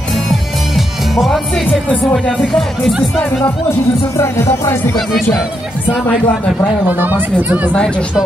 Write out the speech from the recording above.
Молодцы те, кто сегодня отдыхает вместе с нами на площади центральной до праздника отмечают. Самое главное правило на Масленицу, это знаете что?